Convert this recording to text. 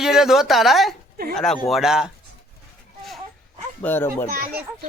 એટલે દો તારા. અરે ગોડા, બરોબર.